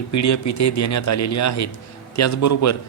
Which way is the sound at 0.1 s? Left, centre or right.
Left.